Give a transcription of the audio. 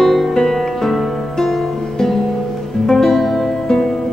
(no speech)